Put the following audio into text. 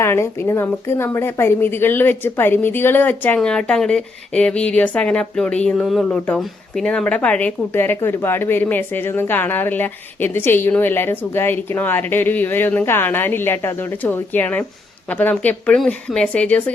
പിന്നെ നമുക്ക് നമ്മുടെ പരിമിതികൾ വെച്ച് അങ്ങോട്ട് വീഡിയോസ് അങ്ങനെ അപ്ലോഡ് ചെയ്യുന്നു എന്നുള്ളൂ കേട്ടോ. പിന്നെ നമ്മുടെ പഴയ കൂട്ടുകാരൊക്കെ ഒരുപാട് പേര് മെസ്സേജൊന്നും കാണാറില്ല, എന്ത് ചെയ്യണു, എല്ലാവരും സുഖമായിരിക്കണോ, ആരുടെ ഒരു വിവരമൊന്നും കാണാനില്ല കേട്ടോ. അതുകൊണ്ട് ചോദിക്കുകയാണ്. അപ്പോൾ നമുക്ക് എപ്പോഴും മെസ്സേജസ്.